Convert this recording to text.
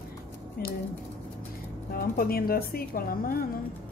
Miren, la van poniendo así con la mano.